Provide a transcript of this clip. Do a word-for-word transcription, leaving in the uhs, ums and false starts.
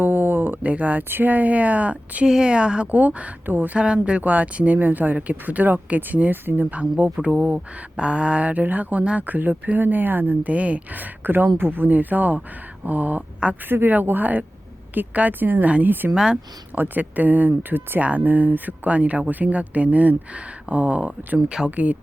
내가 취해야, 취해야 하고 또 사람들과 지내면서 이렇게 부드럽게 지낼 수 있는 방법으로 말을 하거나 글로 표현해야 하는데, 그런 부분에서 어, 악습이라고 하기까지는 아니지만 어쨌든 좋지 않은 습관이라고 생각되는 어, 좀 격이.